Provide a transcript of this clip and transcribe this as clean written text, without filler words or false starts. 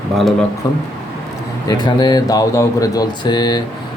ভালো লক্ষণ। এখানে দাউ দাউ করে জ্বলছে।